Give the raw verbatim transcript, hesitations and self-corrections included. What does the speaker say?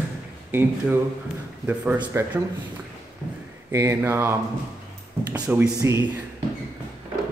Into the first bedroom, and um, so we see.